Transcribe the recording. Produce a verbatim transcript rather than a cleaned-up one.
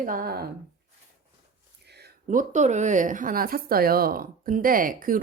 제가 로또를 하나 샀어요. 근데 그